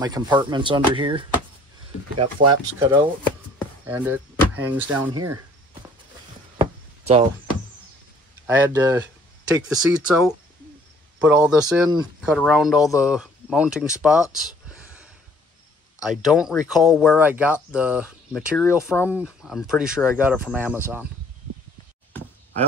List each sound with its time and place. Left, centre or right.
0.0 s speech: centre
6.6 s chop: centre
8.5 s speech: centre